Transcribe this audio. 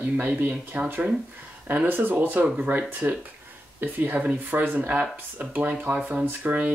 You may be encountering. And this is also a great tip if you have any frozen apps, a blank iPhone screen.